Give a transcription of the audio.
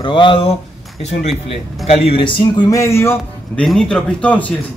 Probado, es un rifle calibre 5,5 de nitro pistón, si el